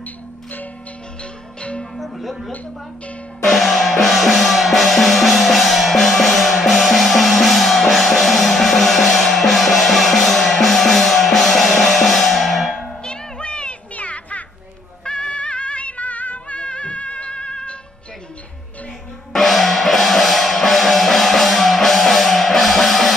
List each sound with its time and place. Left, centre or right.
1.6 s music: left
2.0 s music: centre
12.7 s music: left
13.9 s music: left
15.0 s music: left
16.5 s music: left
19.3 s music: centre